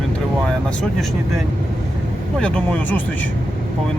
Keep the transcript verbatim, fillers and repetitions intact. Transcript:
Він триває на сьогоднішній день. Ну, я думаю, зустріч повинна.